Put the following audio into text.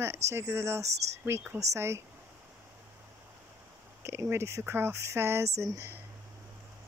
Much over the last week or so, getting ready for craft fairs and.